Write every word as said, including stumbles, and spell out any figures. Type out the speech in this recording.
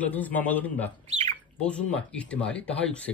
Hazırladığınız mamaların da bozulma ihtimali daha yüksek.